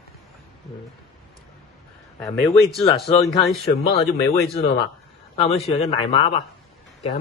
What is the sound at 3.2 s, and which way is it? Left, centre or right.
Speech, centre.